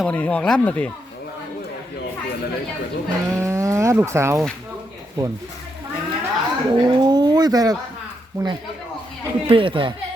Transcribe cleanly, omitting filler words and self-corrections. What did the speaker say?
วันนี้ออกลำแล้วติ ลูกสาว คน โอ้ย แต่ละ มึงไง เป๊ะแท้